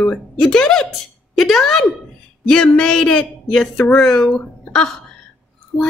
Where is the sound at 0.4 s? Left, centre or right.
Centre.